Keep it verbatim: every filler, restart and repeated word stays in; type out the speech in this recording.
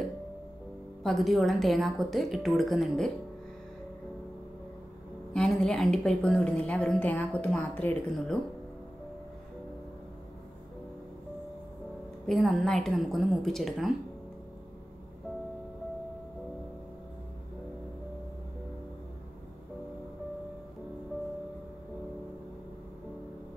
പകുതിയോളം തേങ്ങാക്കൊത്ത് ഇട്ട് കൊടുക്കുന്നുണ്ട്. ഞാനിതിൽ അണ്ടിപ്പരിപ്പൊന്നും ഇടുന്നില്ല, വെറും തേങ്ങാക്കൊത്ത് മാത്രമേ എടുക്കുന്നുള്ളൂ. ഇത് നന്നായിട്ട് നമുക്കൊന്ന് മൂപ്പിച്ചെടുക്കണം.